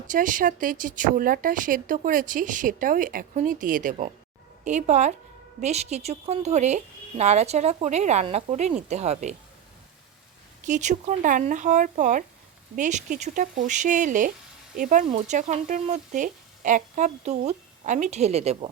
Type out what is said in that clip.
মোচার সাথে যে ছোলাটা সেদ্ধ করেছি সেটাও এখনই দিয়ে দেব। এবার বেশ কিছুক্ষণ ধরে নাড়াচাড়া করে রান্না করে নিতে হবে। কিছুক্ষণ রান্না হওয়ার পর বেশ কিছুটা কষে এলে এবার মোচা ঘন্টর মধ্যে 1 কাপ দুধ আমি ঢেলে দেব।